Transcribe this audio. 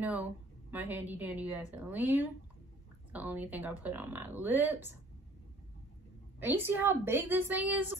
No, my handy dandy Vaseline. The only thing I put on my lips. And you see how big this thing is?